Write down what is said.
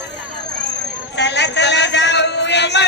चला चला जाऊया.